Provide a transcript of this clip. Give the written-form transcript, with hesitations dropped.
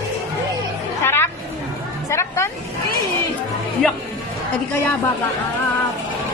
Sarap. Sarap ton? Yak. Tadi kaya baka.